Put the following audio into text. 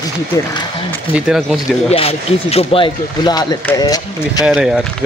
जीते ना। जीते ना कौन सी जगह? यार किसी को बाइक पे बुला लेते हैं। ये खैर है यार।